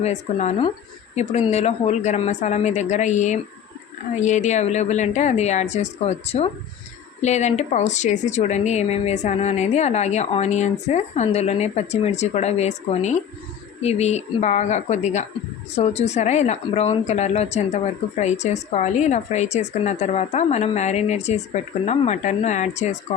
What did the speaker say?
వేసుకున్నాను. ఇప్పుడు ఇందులో హోల్ గరం మసాలా మీ దగ్గర ఏది అవైలబుల్ అంటే అది యాడ్ చేసుకోవచ్చు, లేదంటే పౌస్ చేసి చూడండి ఏమేమి వేసాను అనేది. అలాగే ఆనియన్స్, అందులోనే పచ్చిమిర్చి కూడా వేసుకొని ఇవి బాగా కొద్దిగా, సో చూసారా, ఇలా బ్రౌన్ కలర్లో వచ్చేంత వరకు ఫ్రై చేసుకోవాలి. ఇలా ఫ్రై చేసుకున్న తర్వాత మనం మ్యారినేట్ చేసి పెట్టుకున్న మటన్ను యాడ్ చేసుకోవాలి.